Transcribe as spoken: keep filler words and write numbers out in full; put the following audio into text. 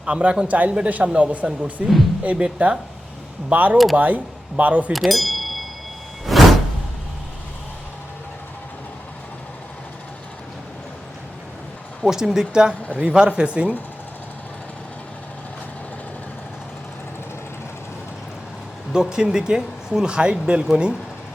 আমরা এখন চাইল্ড বেডের সামনে অবস্থান করছি। এই বেডটা বারো বাই বারো ফিটের। পশ্চিম দিকটা রিভার ফেসিং, দক্ষিণ দিকে ফুল হাইট বেলকনি।